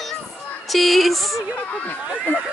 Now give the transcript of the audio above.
Cheese.